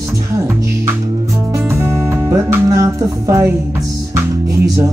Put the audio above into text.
Touch, but not the fights. He's a